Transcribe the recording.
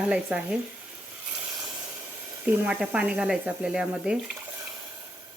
घालायचं आहे. 3 वाट्या पाणी घालायचं आपल्याला यामध्ये.